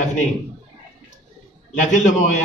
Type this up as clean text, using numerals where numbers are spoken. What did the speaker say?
L'avenir. La Ville de Montréal.